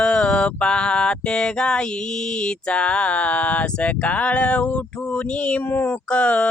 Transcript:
पाहते गाईचा, सकाळ उठूनी मुख.